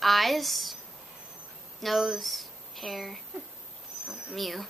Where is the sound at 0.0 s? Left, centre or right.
Centre.